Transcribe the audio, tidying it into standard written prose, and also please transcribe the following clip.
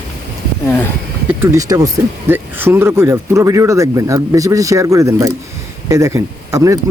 একটু ডিস্টার্ব হচ্ছে যে সুন্দর করে পুরো ভিডিওটা দেখবেন আর বেশি বেশি শেয়ার করে দেন ভাই। এই দেখেন আপনি।